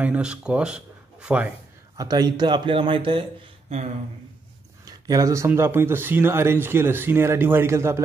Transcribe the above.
Minus cos phi. आता इथं आपल्याला माहीत आहे, याला जर समजा आपण इथं सीनं अरेंज केलं, सीने याला डिव्हाइड केलं, तर आपल्याला.